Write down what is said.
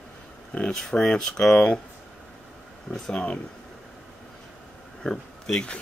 And it's Fran Skull with her big